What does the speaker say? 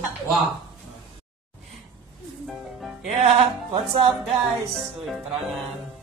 Wah. Ya, what's up guys? Wih, keterangan.